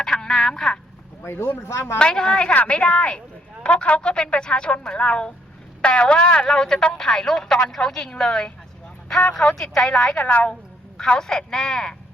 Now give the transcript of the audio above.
ถังน้ำค่ะ ไม่รู้มันฟังมา ไม่ได้ค่ะ ไม่ได้ เพราะเขาก็เป็นประชาชนเหมือนเรา แต่ว่าเราจะต้องถ่ายรูปตอนเขายิงเลย ถ้าเขาจิตใจร้ายกับเรา เขาเสร็จแน่